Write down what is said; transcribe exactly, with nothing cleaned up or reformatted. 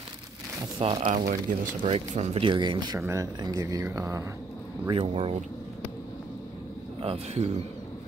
I thought I would give us a break from video games for a minute and give you a real world of who.